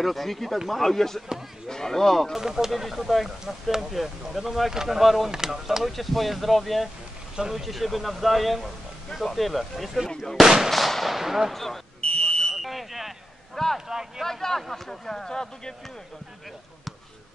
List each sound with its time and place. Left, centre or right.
0.0 s speech: centre
2.3 s speech: centre
5.9 s speech: centre
7.3 s speech: centre
7.6 s speech: centre
10.4 s speech: centre
10.7 s speech: centre
11.5 s speech: centre
12.0 s smoke detector: left
12.6 s a sound: centre
13.7 s speech: centre
14.2 s speech: centre